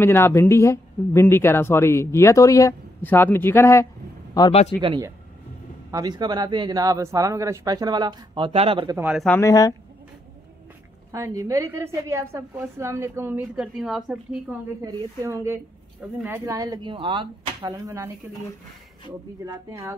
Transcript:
में जनाब भिंडी है, भिंडी कह रहा सॉरी घिया तोरी है, साथ में चिकन है और बस चिकन ही है। अब इसका बनाते हैं जनाब सालन वगैरह स्पेशल वाला। और तारा बरकत हमारे सामने है। हाँ जी, मेरी तरफ से भी आप सबको अस्सलाम वालेकुम। उम्मीद करती हूँ आप सब ठीक होंगे, खैरियत से होंगे। तो अभी मैं जलाने लगी हूँ आग सालन बनाने के लिए, तो अभी जलाते हैं आग।